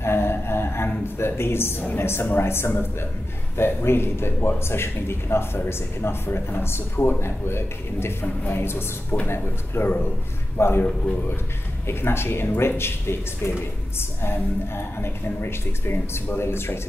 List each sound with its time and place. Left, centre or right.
0.0 s a sound: left
1.0 s a woman's voice: left
11.9 s a woman's voice: left